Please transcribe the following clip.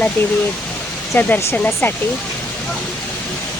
देवीच्या दर्शनासाठी.